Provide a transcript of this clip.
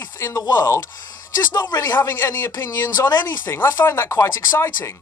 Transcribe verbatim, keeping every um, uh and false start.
In the world, just not really having any opinions on anything. I find that quite exciting.